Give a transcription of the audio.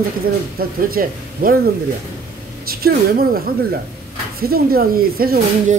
새끼들은 다 도대체 뭐하는 놈들이야? 치킨을 왜 먹는 거야, 한글날? 세종대왕이 세종황제.